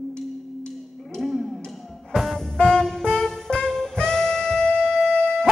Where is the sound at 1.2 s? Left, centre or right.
Centre.